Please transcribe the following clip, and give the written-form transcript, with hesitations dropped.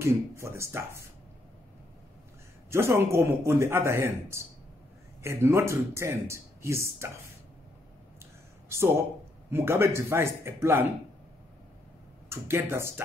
Looking for the stuff. Joshua Nkomo, on the other hand, had not returned his stuff. So Mugabe devised a plan to get that stuff.